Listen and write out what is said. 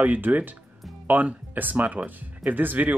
You do it on a smartwatch. If this video